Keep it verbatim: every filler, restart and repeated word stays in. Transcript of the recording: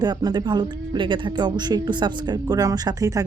আপনাদের ভালো লেগে থাকে অবশ্যই একটু সাবস্ক্রাইব করে আমার সাথেই থাকবেন।